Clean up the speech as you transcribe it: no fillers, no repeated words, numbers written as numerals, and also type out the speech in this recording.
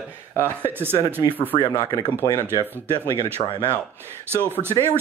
To send it to me for free, I'm not going to complain. I'm definitely going to try them out. So for today, we're